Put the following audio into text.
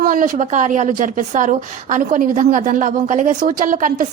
శుభకార్యాలు జరిపిస్తారు. అనుకోని విధంగా ధనలాభం కలిగే సూచనలు కనిపిస్తున్నాయి.